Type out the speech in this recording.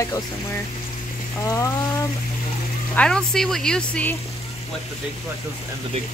Go somewhere. I don't see what you see. What the big plecos and the big.